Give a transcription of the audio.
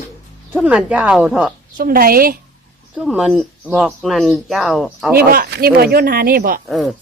ซุ่มมันจะเอาเถอะ ซุ่มใด ซุ่มมันบอกนั่นจะเอาเอา นี่บ่นี่บ่อยุ่นหานี่บ่ เออ